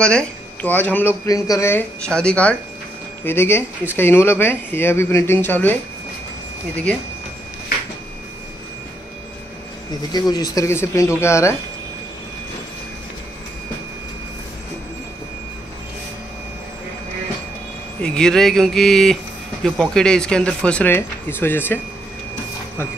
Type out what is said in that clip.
है। तो आज हम लोग प्रिंट कर रहे हैं शादी कार्ड। तो ये देखिए इसका इन्वॉल्व है, ये अभी प्रिंटिंग चालू है। ये देखिए कुछ इस तरीके से प्रिंट होकर आ रहा है। ये गिर रहे हैं क्योंकि जो पॉकेट है इसके अंदर फंस रहे हैं, इस वजह से। बाकी।